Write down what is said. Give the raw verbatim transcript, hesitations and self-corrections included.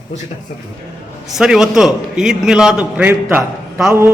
Sir, ಇವತ್ತು ಈದ್ ಮಿಲಾದ್ ಪ್ರಯುಕ್ತ ತಾವು.